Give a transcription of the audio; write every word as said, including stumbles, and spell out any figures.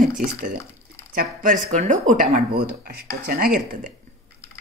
ಹೆಚ್ಚಿಸ್ತದೆ. ಚಪ್ಪರಿಸ್ಕೊಂಡು ಊಟ ಮಾಡ್ಬೋದು, ಅಷ್ಟು ಚೆನ್ನಾಗಿರ್ತದೆ.